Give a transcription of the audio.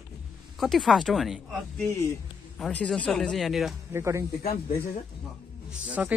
कति फास्ट हो भने। हाम्रो सिजन सरले चाहिँ यहाँनिर रेकर्डिङ सकै।